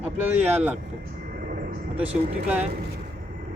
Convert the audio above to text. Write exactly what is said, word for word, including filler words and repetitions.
आपल्याला यायला लागतो. आता शेवटी काय?